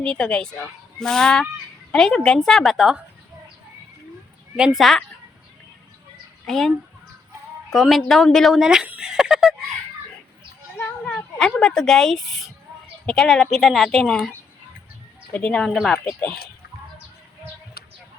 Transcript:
Dito guys, oh. Mga, ano ito? Gansa ba to? Gansa? Ayan. Comment down below na lang. Ano ba to guys? Teka, lalapitan natin ha. Pwede naman lumapit eh.